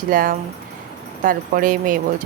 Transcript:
ছিলাম। তারপরে মেয়ে বলছে।